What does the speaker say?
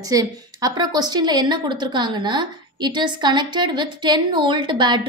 அப்புறம் கொஸ்டின்ல என்ன கொடுத்துருக்காங்கன்னா, it is connected with 10 volt battery.